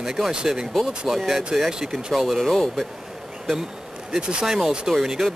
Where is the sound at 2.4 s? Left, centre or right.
Centre.